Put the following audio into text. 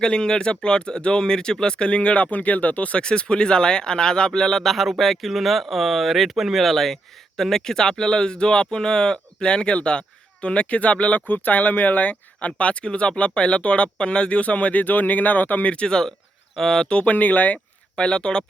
कलिंगडचा plot जो मिरची plus कलिंगड आपण केलं होता तो सक्सेसफुली झाला आहे आणि आज आपल्याला 10 रुपया किलोनं रेट पण मिळाला आहे. तर नक्कीच आपल्याला जो आपण प्लॅन केला होता तो नक्कीच आपल्याला खूप चांगला मिळाला आहे. आणि 5 किलोचा आपला पहिला तोडा 50 दिवसामध्ये जो निघणार होता मिरचीचा, तो पण निघाला आहे पहिला तोडा.